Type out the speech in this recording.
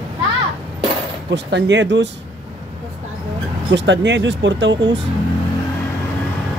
Costañedus. Costañedus Portocus.